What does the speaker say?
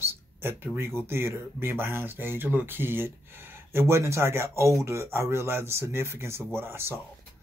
At the Regal Theater, being behind stage, a little kid. It wasn't until I got older I realized the significance of what I saw.